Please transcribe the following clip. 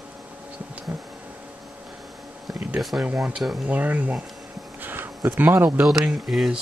Something that you definitely want to learn with model building is